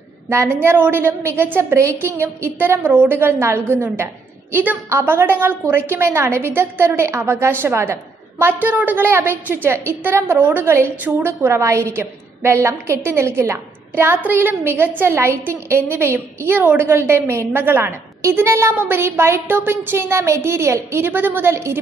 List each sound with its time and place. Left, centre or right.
0.3 s a woman's voice: right
11.1 s a woman's voice: right
11.4 s a woman's voice: right